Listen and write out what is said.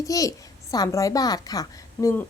ที่ 300 บาทค่ะ 1